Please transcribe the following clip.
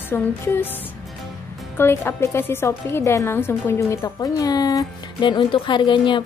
Langsung cus klik aplikasi Shopee dan langsung kunjungi tokonya. Dan untuk harganya